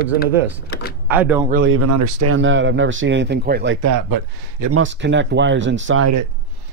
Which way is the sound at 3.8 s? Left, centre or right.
Right.